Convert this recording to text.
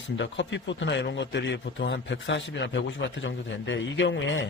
커피포트나 이런 것들이 보통 한 140이나 150W 정도 되는데 이 경우에